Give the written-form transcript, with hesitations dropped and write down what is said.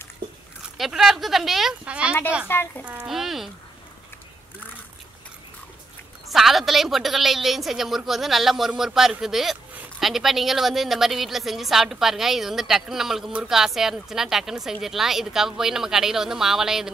எப்படிடா இருக்கு தம்பி? செம்ம டேஸ்டா இருக்கு. சாதத்துலையும் பொட்டுக்கடலையிலையும் செஞ்ச முறுக்கு வந்து நல்லா மொறுமொறுப்பா இருக்குது. கண்டிப்பா நீங்களும் வந்து இந்த மாதிரி வீட்டில் செஞ்சு சாப்பிட்டு பாருங்க. இது வந்து டக்குன்னு நம்மளுக்கு முறுக்கு ஆசையா இருந்துச்சுன்னா டக்குன்னு செஞ்சிடலாம். இதுக்காக போய் நம்ம கடையில வந்து மாவெல்லாம் எதுவுமே.